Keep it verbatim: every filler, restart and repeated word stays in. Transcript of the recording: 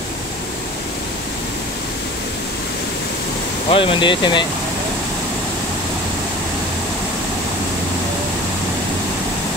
Oh, mandi sini.